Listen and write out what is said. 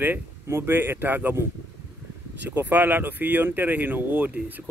Mo bee e taaqa mum. Si ko faalaaɗo fii yontere hino woodi, si ko